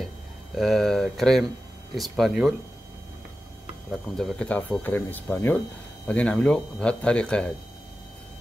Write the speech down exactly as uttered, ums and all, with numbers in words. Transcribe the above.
آه crème espagnole، راكم دابا كتعرفوا crème espagnole. غادي نعملو بهذه الطريقة هذه.